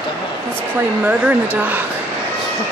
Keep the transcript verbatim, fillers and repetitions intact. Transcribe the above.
Let's play Murder in the Dark.